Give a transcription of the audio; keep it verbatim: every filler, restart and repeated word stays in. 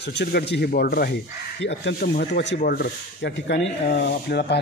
सुचेतगडची ही border आहे, ही अत्यंत महत्त्वाची बॉर्डर या ठिकाणी आपल्याला पाहायला.